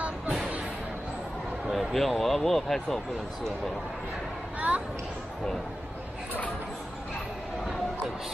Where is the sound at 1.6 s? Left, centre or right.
Centre.